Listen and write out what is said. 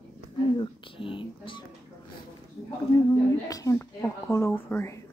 You can't. No, you can't walk all over.